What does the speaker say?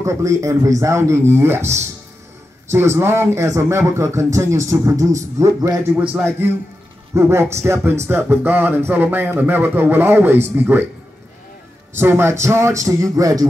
And resounding yes. See, as long as America continues to produce good graduates like you, who walk step in step with God and fellow man, America will always be great. So my charge to you graduates.